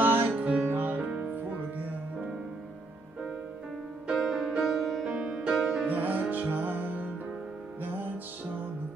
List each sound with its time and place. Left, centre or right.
0.0 s music: right
0.3 s music: right
4.1 s music: centre
5.9 s music: right